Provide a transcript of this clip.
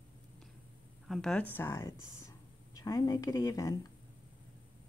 On both sides. Try and make it even.